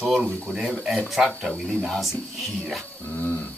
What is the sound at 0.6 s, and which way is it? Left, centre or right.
Speech, centre.